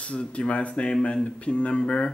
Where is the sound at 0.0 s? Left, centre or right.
Centre.